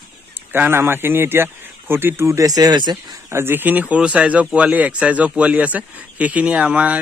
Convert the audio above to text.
কাৰণ আমাৰখিনি এতিয়া 42 ডেইজে হৈছে। আৰু যিখিনি সৰু চাইজৰ পোৱালি, এক চাইজৰ পোৱালি আছে, সেইখিনি আমাৰ।